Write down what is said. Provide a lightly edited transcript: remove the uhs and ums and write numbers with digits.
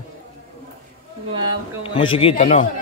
Muy chiquito, ¿no?